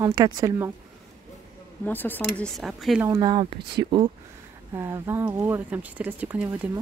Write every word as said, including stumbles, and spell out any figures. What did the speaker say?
trente-quatre seulement. Moins soixante-dix. Après, là, on a un petit haut à vingt euros avec un petit élastique au niveau des manches.